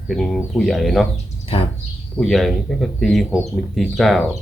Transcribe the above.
เป็นผู้ใหญ่เนาะ ครับ ผู้ใหญ่นี่ก็ตี6หรือตี9